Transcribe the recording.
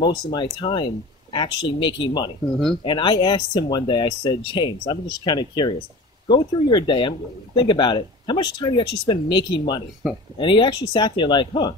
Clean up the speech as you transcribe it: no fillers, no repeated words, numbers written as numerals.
Most of my time actually making money. And I asked him one day, I said, James, I'm just kind of curious. Go through your day, think about it. How much time do you actually spend making money? And he actually sat there like, huh.